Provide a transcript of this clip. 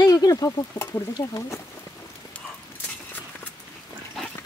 यो किन फुट्दैछ? खाऊ।